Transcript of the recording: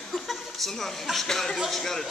Sometimes you just gotta do what you gotta